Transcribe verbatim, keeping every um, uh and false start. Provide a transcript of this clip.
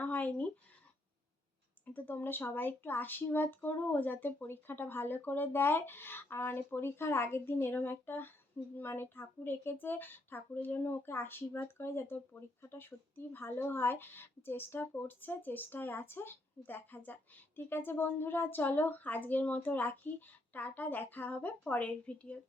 হয়নি। তো তোমরা সবাই একটু আশীর্বাদ করো ও যাতে পরীক্ষাটা ভালো করে দেয়। আর মানে পরীক্ষার আগের দিন এরম একটা মানে ঠাকুর এঁকেছে, ঠাকুরের জন্য ওকে আশীর্বাদ করে যাতে ওর পরীক্ষাটা সত্যিই ভালো হয়। চেষ্টা করছে, চেষ্টায় আছে, দেখা যাক। ঠিক আছে বন্ধুরা, চলো আজকের মতো রাখি, টাটা, দেখা হবে পরের ভিডিওতে।